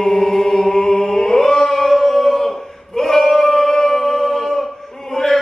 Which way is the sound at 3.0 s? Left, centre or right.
Centre.